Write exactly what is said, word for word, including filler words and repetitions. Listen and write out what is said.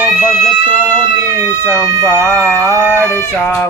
ભક્તોની સંભાળ.